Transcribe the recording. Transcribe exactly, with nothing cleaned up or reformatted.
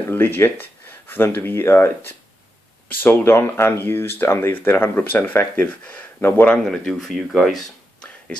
Legit for them to be uh, sold on and used, and they've, they're a hundred percent effective. Now what I'm gonna do for you guys is